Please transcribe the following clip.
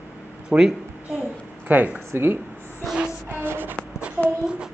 소리. K. Cake 쓰기. C A K.